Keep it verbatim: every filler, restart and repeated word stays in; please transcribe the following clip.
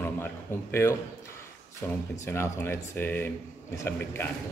Sono Marco Pompeo, sono un pensionato, un ex metalmeccanico.